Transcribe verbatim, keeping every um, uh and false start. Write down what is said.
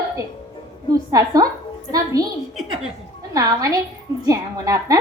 দুঃশাসন না ভীম? না মানে যেমন আপনার।